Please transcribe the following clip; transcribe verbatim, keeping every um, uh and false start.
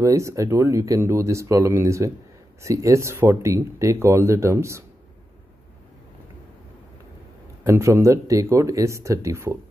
Otherwise, I told you can do this problem in this way. See, S forty, take all the terms and from that take out S thirty-four.